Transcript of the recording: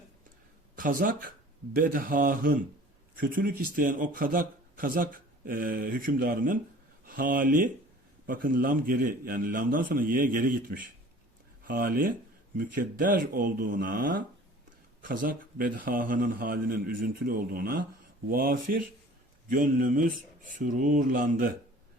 Kazak bedhahın, kötülük isteyen o Kazak hükümdarının hali, bakın lam geri, yani lamdan sonra y'ye geri gitmiş. Hali mükedder olduğuna, Kazak bedhahının halinin üzüntülü olduğuna vafir gönlümüz sürurlandı.